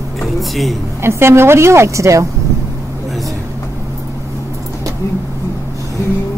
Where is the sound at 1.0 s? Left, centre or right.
Right.